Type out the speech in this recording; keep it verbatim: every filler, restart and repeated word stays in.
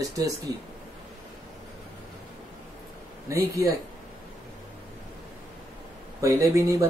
की नहीं किया, पहले भी नहीं।